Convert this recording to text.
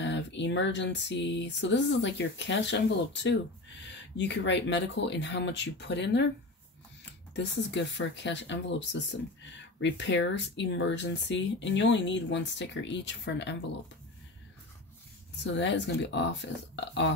Emergency. So this is like your cash envelope too. You could write medical and how much you put in there. This is good for a cash envelope system. Repairs, emergency, and you only need one sticker each for an envelope. So that is going to be awesome.